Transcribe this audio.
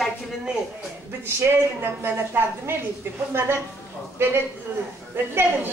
Şəklini bir şeirlə mənə təqdim eləyibdi. Bu mənə belə Lenin.